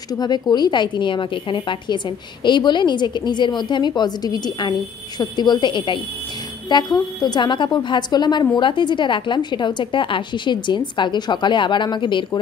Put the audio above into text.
সুষ্ঠুভাবে করি, তাই তিনি আমাকে এখানে পাঠিয়েছেন। এই বলে নিজের মধ্যে আমি পজিটিভিটি আনি, সত্যি বলতে এটাই। দেখো তো জামা কাপড় ভাঁজ করলাম, আর মোড়াতে যেটা রাখলাম সেটা হচ্ছে একটা আশিসের জিন্স। কালকে সকালে আবার আমাকে বের করে।